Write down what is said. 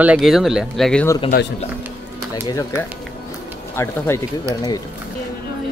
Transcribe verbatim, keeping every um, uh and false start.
Luggage ഒന്നുമില്ലേ, luggage ഒന്നും എടുക്കേണ്ട ആവശ്യമില്ല. ലഗേജൊക്കെ അടുത്ത ഫ്ലൈറ്റിക്ക് വരണ കയറ്റും.